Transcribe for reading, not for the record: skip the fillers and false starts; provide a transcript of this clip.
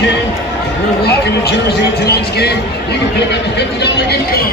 If you're rocking a jersey in tonight's game, you can pick up a $50 gift card.